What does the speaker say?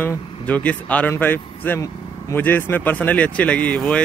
जो कि R15 से मुझे इसमें पर्सनली अच्छी लगी वो है।